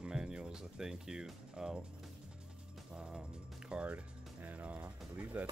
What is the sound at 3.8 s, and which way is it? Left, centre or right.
Music, right.